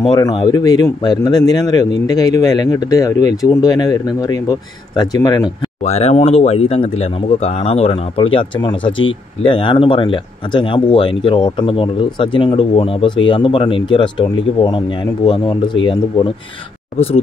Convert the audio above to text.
അമ്മ പറയണു അവർ വരും, വരുന്നത് എന്തിനാണെന്നറിയോ, നിന്റെ കയ്യിൽ വിലം കിട്ടിട്ട് അവർ വലിച്ചു കൊണ്ടുപോകാനാണ് വരുന്നതെന്ന് പറയുമ്പോൾ സച്ചിൻ പറയണ് വരാൻ പോണത് വഴി തങ്ങത്തില്ല, നമുക്ക് കാണാമെന്ന് പറയണം. അപ്പോഴേക്കും അച്ഛൻ പറയണം സച്ചി ഇല്ല ഞാനൊന്നും പറയില്ല അച്ഛൻ, ഞാൻ പോവാ, എനിക്കൊരു ഓട്ടം ഉണ്ടെന്ന് പറഞ്ഞിട്ട് സച്ചിൻ അങ്ങോട്ട് പോവാണ്. അപ്പോൾ ശ്രീകാന്തും പറയണം എനിക്ക് റെസ്റ്റോറൻറ്റിലേക്ക് പോകണം, ഞാനും പോവാന്ന് പറഞ്ഞിട്ട് ശ്രീകാന്ത് പോവാണ്. അപ്പോൾ